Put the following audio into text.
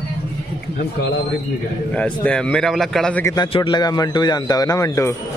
हम काड़ा ब्रिज निकल। मेरा वाला कड़ा से कितना चोट लगा मंटू जानता होगा ना मंटू।